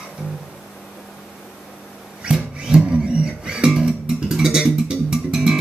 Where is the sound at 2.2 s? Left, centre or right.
Right.